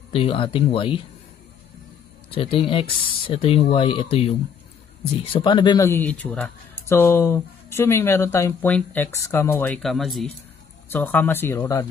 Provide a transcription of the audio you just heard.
Ito yung ating y. So, ito yung x, ito yung y, ito yung z. So, paano ba yung magiging itsura? So, assuming meron tayong point x, y, z. So, comma 0 rather.